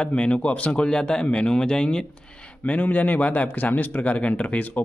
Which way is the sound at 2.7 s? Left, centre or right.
Left.